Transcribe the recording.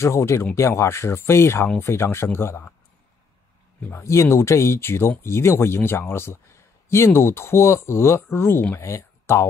之后，这种变化是非常非常深刻的啊。那么，印度这一举动一定会影响俄罗斯。印度脱俄入美，导。